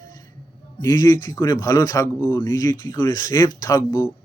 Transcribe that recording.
নিজে কি করে ভালো থাকবো, নিজে কি করে সেফ থাকবো।